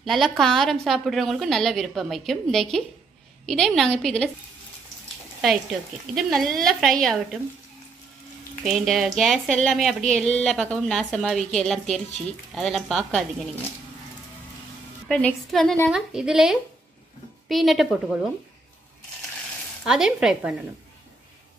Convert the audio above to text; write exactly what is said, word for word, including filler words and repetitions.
நல்லா காரம் சாப்பிட்றவங்களுக்கு நல்லா விருப்பம் வைக்கும். இன்றைக்கு இதையும் நாங்கள் இப்போ இதில் ரைட் ஓகே, இதுவும் நல்லா ஃப்ரை ஆகட்டும். இப்போ இந்த கேஸ் எல்லாமே அப்படியே எல்லா பக்கமும் நாசமாக வைக்க எல்லாம் தெரிச்சு அதெல்லாம் பார்க்காதீங்க நீங்கள். இப்போ நெக்ஸ்ட் வந்து நாங்கள் இதிலே பீனட்டை போட்டுக்கொள்வோம். அதையும் ஃப்ரை பண்ணணும்.